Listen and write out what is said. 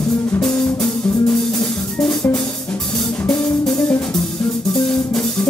(no speech)